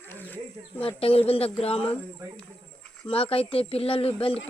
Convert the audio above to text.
మా టెంగల్బంద గ్రామం. మాకైతే పిల్లలు ఇబ్బంది.